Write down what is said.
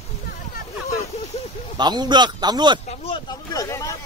Tắm cũng được, tắm luôn. Tắm luôn, tắm biển cho mát.